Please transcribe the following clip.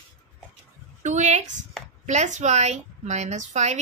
2x plus y minus 5.